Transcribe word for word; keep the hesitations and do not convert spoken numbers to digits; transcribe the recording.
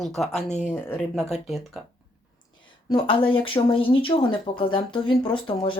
Булка, а не рибна котлетка. Ну, але якщо ми нічого не покладемо, то він просто може.